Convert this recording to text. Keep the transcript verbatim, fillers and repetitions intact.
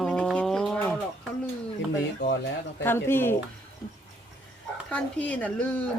ไม่ได้คิดถึงเราหรอกเขาลืม พิมพ์หนีก่อนแล้วตั้งแต่ ท่านพี่ เจ็ดโมง ท่านพี่น่ะลืม